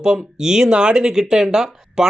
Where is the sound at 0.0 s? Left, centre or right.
Right.